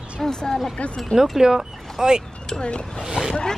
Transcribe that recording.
Vamos a la casa. Núcleo. Ay. Bueno.